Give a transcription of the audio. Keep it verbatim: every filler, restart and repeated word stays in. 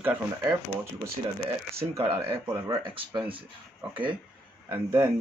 Card from the airport, you can see that the SIM card at the airport are very expensive, okay? And then